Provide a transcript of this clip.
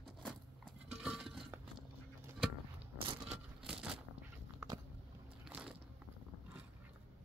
(no speech)